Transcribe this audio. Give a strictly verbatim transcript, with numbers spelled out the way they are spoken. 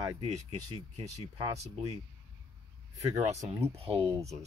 Ideas? Can she, can she possibly figure out some loopholes or